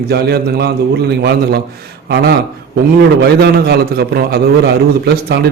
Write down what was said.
ஜாலியாக இருந்துக்கலாம், அந்த ஊரில் நீங்கள் வாழ்ந்துக்கலாம். ஆனால் உங்களோட வயதான காலத்துக்கு அப்புறம், அதை ஒரு 60+ தாண்டி.